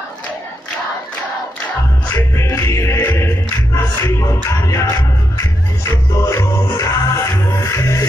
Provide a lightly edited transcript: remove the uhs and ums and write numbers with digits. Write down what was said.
Seppellire lassù in montagna, sotto l'ombra.